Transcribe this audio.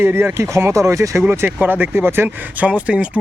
এরিয়ার কী ক্ষমতা রয়েছে সেগুলো চেক করা। দেখতে পাচ্ছেন সমস্ত।